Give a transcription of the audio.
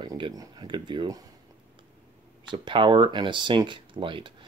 I can get a good view. There's a power and a sync light.